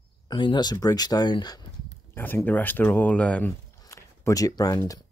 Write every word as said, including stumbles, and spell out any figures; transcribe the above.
I mean, that's a Bridgestone. I think the rest are all um, budget brand.